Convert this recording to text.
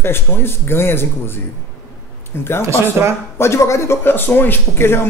Questões ganhas, inclusive. Entraram com ações. O advogado entrou com ações, porque já é